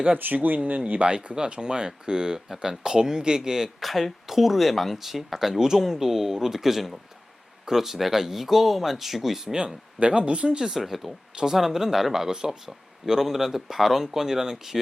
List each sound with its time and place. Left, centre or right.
0.4 s speech: right
1.0 s speech: right
3.8 s speech: centre
9.5 s speech: right
10.1 s speech: right
10.6 s speech: centre